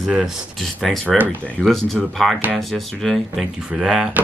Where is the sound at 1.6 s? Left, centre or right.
Centre.